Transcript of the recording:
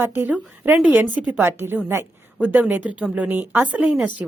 పార్టీలు, 2 ఎన్సీపీ పార్టీలు ఉన్నాయి. ఉద్ధవ్ నేతృత్వంలోని అసలైన శివ.